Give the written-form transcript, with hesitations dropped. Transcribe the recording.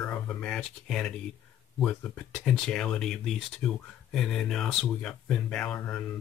Of the match candidate with the potentiality of these two. And then also we got Finn Balor and